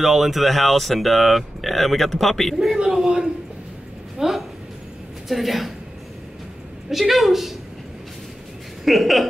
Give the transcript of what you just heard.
All into the house, and yeah, we got the puppy. Come here, little one. Huh? Sit her down. There she goes.